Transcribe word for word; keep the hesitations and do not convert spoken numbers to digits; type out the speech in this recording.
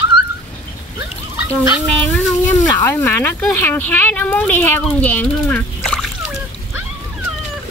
Còn con đen nó không dám lội mà nó cứ hăng hái, nó muốn đi theo con vàng không à.